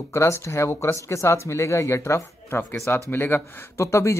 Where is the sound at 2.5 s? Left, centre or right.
Left.